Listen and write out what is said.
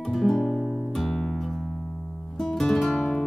(no speech)